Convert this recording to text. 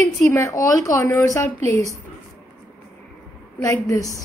You can see my all corners are placed like this.